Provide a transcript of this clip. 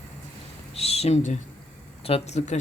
Şimdi tatlı